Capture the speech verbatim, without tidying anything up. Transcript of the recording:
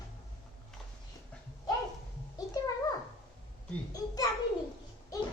এই এটা বাবা। কি? এটা আমি নি।